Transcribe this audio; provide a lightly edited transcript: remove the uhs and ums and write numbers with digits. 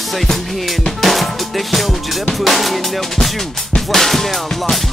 Say from here in the booth, but they showed you that put me in there with you. Right now, locked.